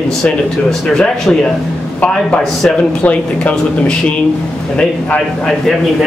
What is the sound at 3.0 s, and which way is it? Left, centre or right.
Speech, centre.